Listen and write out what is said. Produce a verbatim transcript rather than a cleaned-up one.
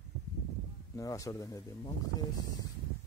Nuevas órdenes de monjes.